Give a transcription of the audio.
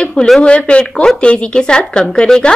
फूले हुए पेट को तेजी के साथ कम करेगा।